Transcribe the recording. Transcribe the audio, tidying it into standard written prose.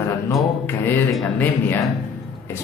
Para no caer en anemia.